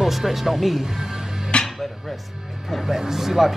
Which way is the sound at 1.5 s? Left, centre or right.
Left.